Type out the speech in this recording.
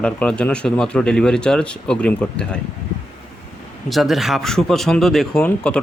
Order করার জন্য শুধুমাত্র ডেলিভারি চার্জ অগ্রিম করতে হয়। যাদের হাফ শু পছন্দ, দেখুন কত।